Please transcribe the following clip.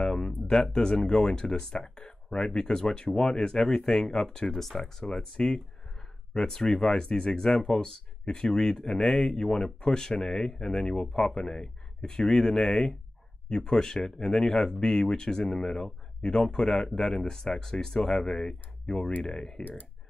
That doesn't go into the stack, right? Because what you want is everything up to the stack. So let's see. Let's revise these examples. If you read an A, you want to push an A, and then you will pop an A. If you read an A, you push it, and then you have B, which is in the middle. You don't put that in the stack, so you still have A. You will read A here.